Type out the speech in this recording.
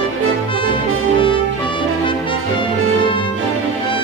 (no speech)